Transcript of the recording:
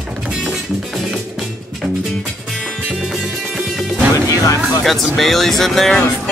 Got some Baileys in there.